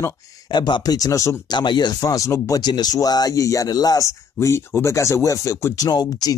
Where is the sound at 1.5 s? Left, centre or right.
Left.